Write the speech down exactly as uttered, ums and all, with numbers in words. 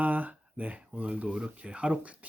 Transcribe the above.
네, 오늘도 이렇게 하루 큐티.